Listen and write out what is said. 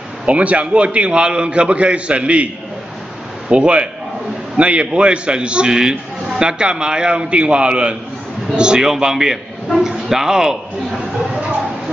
我们讲过定滑轮可不可以省力？不会，那也不会省时。那干嘛要用定滑轮？使用方便。然后。